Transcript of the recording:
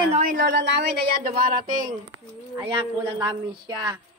No, yung lola namin, ayan, dumarating. Ayan, kunan namin siya.